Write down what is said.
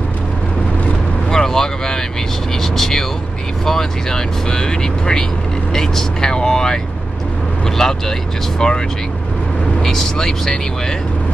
What I like about him is he's chill. He finds his own food. He pretty eats how I would love to eat, just foraging. He sleeps anywhere.